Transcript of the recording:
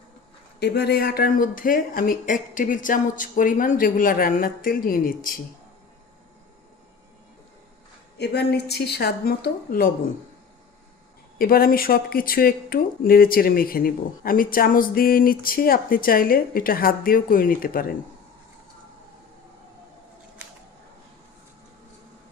এবার এই আটার মধ্যে আমি 1 টেবিল চামচ পরিমাণ রেগুলার রান্নার তেল নিয়ে নিচ্ছি। এবার নিচ্ছি স্বাদ মতো লবণ। এবার আমি সব কিছু একটু নেড়েচেড়ে মেখে নিব। আমি চামচ দিয়েই নিচ্ছি, আপনি চাইলে এটা হাত দিয়েও করে নিতে পারেন।